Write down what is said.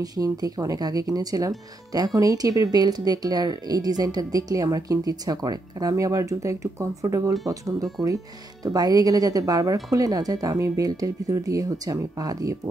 শিন থেকে অনেক আগে কিনেছিলাম। তো এখন এই টাইপের বেল্ট দেখলে আর এই ডিজাইনটা দেখলে আমার কিনতে ইচ্ছা করে, কারণ আমি আবার জুতো একটু কমফোর্টেবল পছন্দ করি। তো বাইরে গেলে যাতে বারবার খুলে না যায়, তো আমি বেল্টের ভিতর দিয়ে হচ্ছে আমি পা দিয়ে।